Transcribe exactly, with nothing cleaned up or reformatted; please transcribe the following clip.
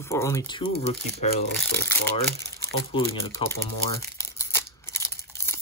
For only two rookie parallels so far. Hopefully we can get a couple more.